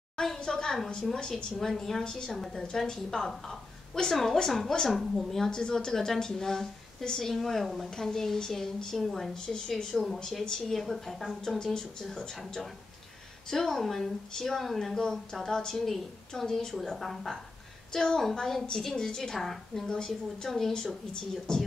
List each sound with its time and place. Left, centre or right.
0.4 s a sound: centre
1.1 s a woman's voice: centre
9.3 s a woman's voice: centre
10.8 s a woman's voice: centre
11.4 s a woman's voice: centre
13.5 s a woman's voice: centre
17.9 s a woman's voice: centre
20.7 s a woman's voice: centre